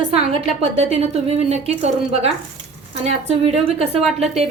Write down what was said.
सांगितल्या पद्धतीनं तुम्ही नक्की करून बघा आणि आजचं व्हिडिओ बी कसं वाटलं ते.